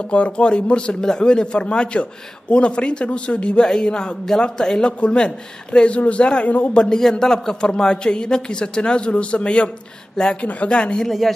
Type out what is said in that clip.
Qoorqoor iyo Mursal madaxweyne Farmaajo uuna fariintan usoo dhiibay, ayna galabta ay la kulmeen ra-iisul wasaaraha inuu u bandhigeen dalabka Farmaajo iyo dhankiisa tanaasul uu sameeyo. Laakiin xogahan helinayaa.